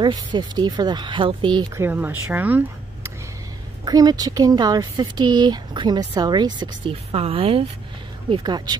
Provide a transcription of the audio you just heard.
$1.50 for the healthy cream of mushroom. Cream of chicken, $1.50. Cream of celery, $65. We've got